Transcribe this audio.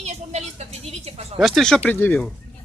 Журналиста предъявите, пожалуйста. Я ж тільки що пред'явив.